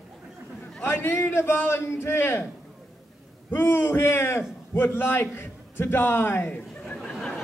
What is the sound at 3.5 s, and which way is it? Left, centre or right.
A man's voice, left.